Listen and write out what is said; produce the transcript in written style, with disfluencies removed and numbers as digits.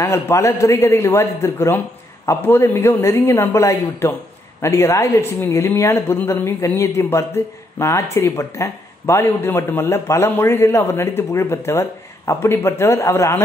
நாங்கள் பல திரைக்கதைகள் விவாதித்திருக்கிறோம். அப்போதே மிகவும் நெருங்கிய நண்பர்களாகிவிட்டோம். நடிகர் ராயலட்சுமியின் எளிமையான பெருந்தன்மையும் கண்ணியத்தையும் பார்த்து நான் ஆச்சரியப்பட்டேன். பாலிவுட்டில் மட்டுமல்ல, பல மொழிகளிலும் அவர் நடித்து புகழ்பெற்றவர். அப்படிப்பட்டவர் அவர்.